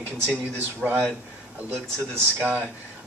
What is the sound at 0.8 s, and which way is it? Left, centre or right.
Speech, centre.